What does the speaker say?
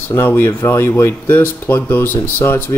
So now we evaluate this, plug those inside. So we